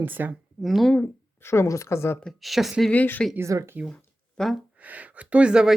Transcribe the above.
Ну, що я можу сказати? Щасливіший із років. Да? Хтось.